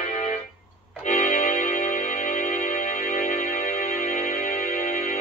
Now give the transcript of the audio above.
(no speech)